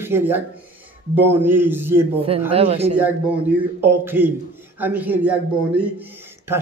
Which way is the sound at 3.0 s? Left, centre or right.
Centre.